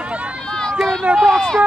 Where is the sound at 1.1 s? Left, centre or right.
Right.